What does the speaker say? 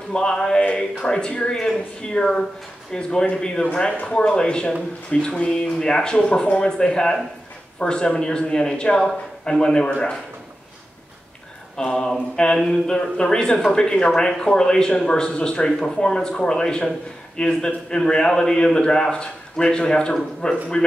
My criterion here is going to be the rank correlation between the actual performance they had, first 7 years in the NHL, and when they were drafted. And the reason for picking a rank correlation versus a straight performance correlation is that in reality in the draft, we actually have to, we